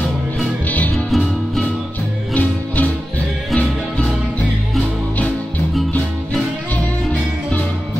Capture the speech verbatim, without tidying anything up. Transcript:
Esta botella conmigo. Y en el último.